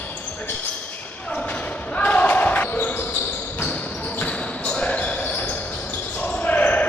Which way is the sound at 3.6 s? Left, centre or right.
Left.